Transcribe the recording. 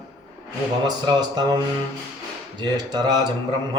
ఉపమశ్రవస్తమం. జ్యేష్ఠరాజం బ్రహ్మ.